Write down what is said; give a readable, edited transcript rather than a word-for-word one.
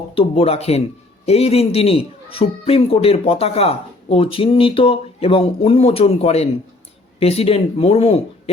বক্তব্য রাখেন। এই দিন তিনি সুপ্রিম কোর্টের পতাকা ও চিহ্নিত এবং উন্মোচন করেন। প্রেসিডেন্ট মুর্মু।